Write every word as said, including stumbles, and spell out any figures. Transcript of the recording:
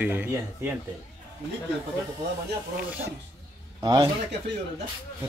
También se siente. Líquido para que te puedas bañar, por eso lo echamos. Ay. Qué frío, ¿verdad?